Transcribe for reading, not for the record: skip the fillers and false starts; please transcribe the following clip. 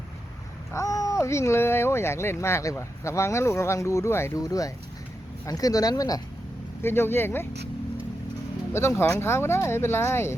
อ้าววิ่งเลยโอ้อยากเล่นมากเลยว่ะระวังนะลูกระวังดูด้วยดูด้วย อันขึ้นตัวนั้นไหมน่ะ ขึ้นโยกเยกไหม ไม่ต้องถอดรองเท้าก็ได้ไม่เป็นไร